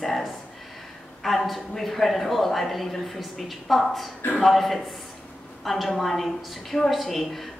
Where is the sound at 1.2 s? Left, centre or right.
Centre.